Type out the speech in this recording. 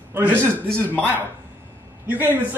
This is mild. You can't even.